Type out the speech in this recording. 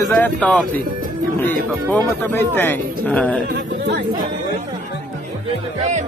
É top de pipa, forma também tem. É.